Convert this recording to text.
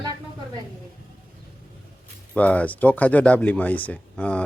બસ, ચોખા જો ડાબલીમાં હશે. હા.